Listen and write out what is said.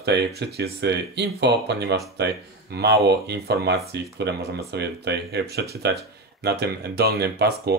Tutaj przycisk info, ponieważ tutaj mało informacji, które możemy sobie tutaj przeczytać na tym dolnym pasku.